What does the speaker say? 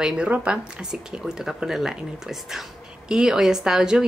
Mi ropa, así que hoy toca ponerla en el puesto. Y hoy ha estado lloviendo.